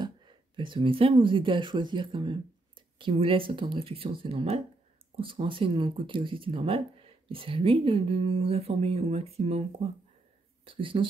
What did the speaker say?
Parce que le médecin va vous aider à choisir quand même. Qui vous laisse un temps de réflexion, c'est normal. Qu'on se renseigne de mon côté aussi, c'est normal. Mais c'est à lui de nous informer au maximum, quoi. Parce que sinon,